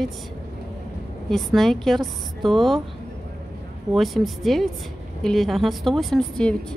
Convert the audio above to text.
И Сникерс 189 или, ага, 189.